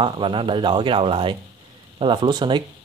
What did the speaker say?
Và nó để đổi cái đầu lại. Đó là Fluxonic.